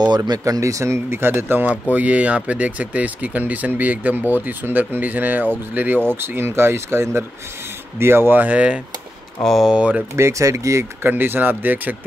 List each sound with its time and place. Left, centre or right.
0.0 s speech: right
0.5 s speech: right
1.7 s speech: centre
9.4 s speech: centre
9.7 s speech: centre
10.1 s speech: right
11.1 s speech: right